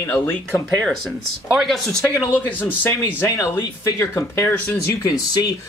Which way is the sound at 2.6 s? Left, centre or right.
Left.